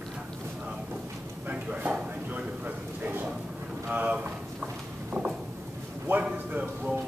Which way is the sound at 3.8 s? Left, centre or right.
Right.